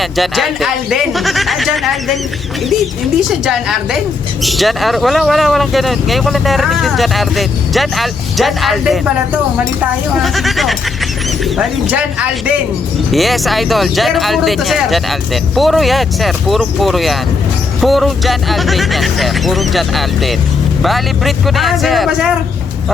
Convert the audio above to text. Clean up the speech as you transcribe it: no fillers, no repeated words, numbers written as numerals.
John John Alden. Alden. Ah, John Alden. Hindi siya John Arden. John R. Walang ganun. Ngayon ko lang narinig yung John Arden. John Alden. Pala to. Mali tayo ha. Dito. Mali, John Alden. Yes, idol. John Alden Pero puro to, yan. sir. John Alden. Puro yan, sir. Puro-puro yan. Puro John Alden yan, sir. Puro John Alden. Bali, breed ko na yan, sir. Ah, ganun ba, sir?